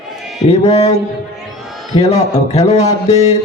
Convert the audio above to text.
এবং খেলোয়াড়দের।